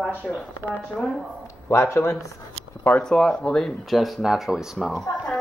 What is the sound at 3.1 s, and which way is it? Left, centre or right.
A woman's voice, centre.